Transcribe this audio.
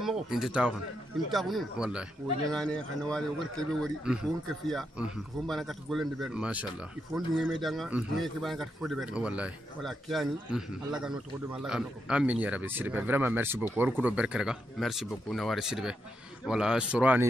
Inti taxun. Inti taxunu. Wallahi. Wo ɲaŋane xana wari o gar kebe wori. Il faut n kefiya. Ko fo mbana kat golende ber. Machallah. Il faut ndunge me danga, dunge ke bana kat fo de ber. Wallahi. Voilà, kiyani. Allah ga no toxo do, Allah ga no ko. Amin ya Rabbi, Sidibé. Vraiment, merci beaucoup. Or kudo berkerega. Merci beaucoup, Nawari Sidibé. Voilà, soro ani.